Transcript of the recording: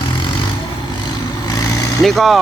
นี่ก็